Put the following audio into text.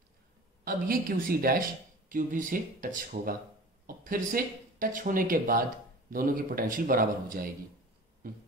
अब ये QC dash QB से टच होगा और फिर से टच होने के बाद दोनों की पोटेंशियल बराबर हो जाएगी।